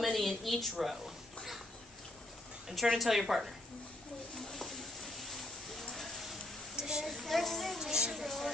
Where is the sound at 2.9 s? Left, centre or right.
Centre.